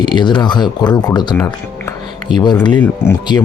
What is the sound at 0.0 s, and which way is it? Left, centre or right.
Speech, centre.